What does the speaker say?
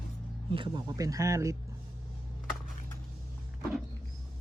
นี่เขาบอกว่าเป็น 5 ลิตร